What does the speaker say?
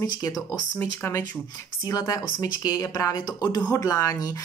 Je to osmička mečů. V síle té osmičky je právě to odhodlání.